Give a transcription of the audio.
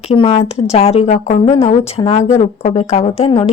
ಅಕ್ಕಿ ಮಾತ್ರ ಜಾರಿಗೆ ಹಾಕೊಂಡು ನಾವು ಚೆನ್ನಾಗಿ ರುಬ್ಕೋಬೇಕಾಗುತ್ತೆ. ನೋಡಿ.